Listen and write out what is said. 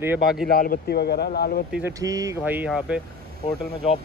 ये बाकी लाल बत्ती वगैरह, लाल बत्ती से ठीक भाई यहाँ पे होटल में जॉब।